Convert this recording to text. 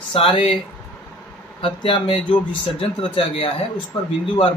सारे हत्या में जो भी षड्यंत्र रचा गया है उस पर बिंदुवार।